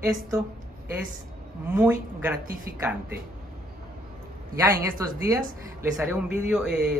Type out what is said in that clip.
Esto es muy gratificante. Ya en estos días les haré un vídeo.